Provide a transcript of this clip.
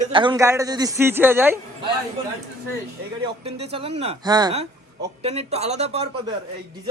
এখন গাড়িটা যদি সিজ হয়ে যায়, এই গাড়ি অকটেন দিয়ে চালান না? হ্যাঁ। অকটেনের তো আলাদা পাওয়ার পাবে, আর এই ডিজেল।